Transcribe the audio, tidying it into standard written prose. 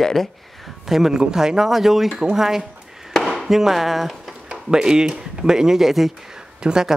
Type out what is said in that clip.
Vậy đấy. Thì mình cũng thấy nó vui, cũng hay. Nhưng mà bị như vậy thì chúng ta cần.